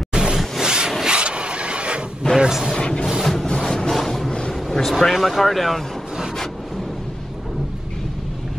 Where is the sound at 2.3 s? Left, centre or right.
Centre.